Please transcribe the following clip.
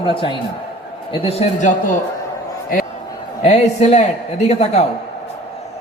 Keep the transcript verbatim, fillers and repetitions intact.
আমরা চাই না। এদেশের যত, এই সিলেট, এদিকে তাকাও।